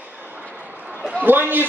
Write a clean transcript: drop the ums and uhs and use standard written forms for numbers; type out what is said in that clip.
When you